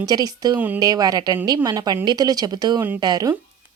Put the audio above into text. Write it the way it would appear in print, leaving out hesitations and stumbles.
సంచరిస్తూ ఉండేవారటండి. మన పండితులు చెబుతూ ఉంటారు.